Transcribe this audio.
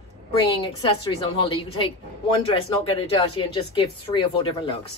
Bringing accessories on holiday. You can take one dress, not get it dirty, and just give 3 or 4 different looks.